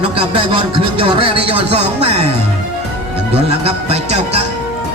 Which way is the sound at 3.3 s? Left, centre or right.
Centre.